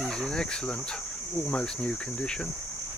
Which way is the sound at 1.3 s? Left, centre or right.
Centre.